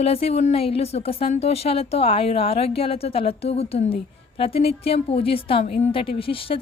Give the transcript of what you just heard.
తులసి ఉన్న ఇల్లు సుఖ సంతోషాలతో ఆయురారోగ్యాలతో తలతూగుతుంది. ప్రతినిత్యం పూజిస్తాం. ఇంతటి విశిష్టత.